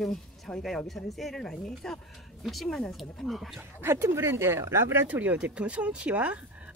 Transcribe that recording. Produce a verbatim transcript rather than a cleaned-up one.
저희가 여기서는 세일을 많이 해서 육십만 원 선에 판매를 합니다. 같은 브랜드예요. 라보라토리오 제품 송치와.